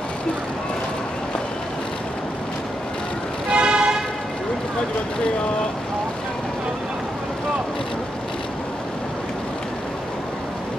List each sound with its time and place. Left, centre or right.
3.5 s vehicle: right